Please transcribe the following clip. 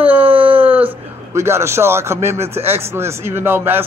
We got to show our commitment to excellence, even though Max